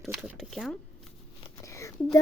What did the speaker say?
Тут от таке.